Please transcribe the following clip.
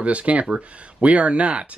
Of this camper. We are not.